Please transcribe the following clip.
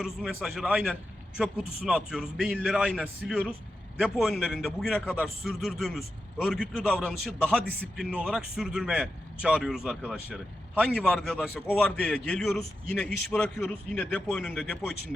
Bu mesajları aynen çöp kutusuna atıyoruz. Mailleri aynen siliyoruz. Depo önlerinde bugüne kadar sürdürdüğümüz örgütlü davranışı daha disiplinli olarak sürdürmeye çağırıyoruz arkadaşları. Hangi vardiyadaysak o vardiyaya geliyoruz. Yine iş bırakıyoruz. Yine depo önünde, depo içinde.